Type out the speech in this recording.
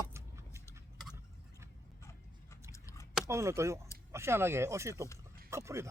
오늘은 또 희한하게 옷이 또 커플이다.